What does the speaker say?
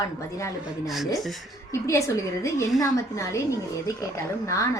14:14 இப்படியா சொல்லுகிறது, என் நாமத்தினாலே நீங்கள் எதை கேட்டாலும் நான்.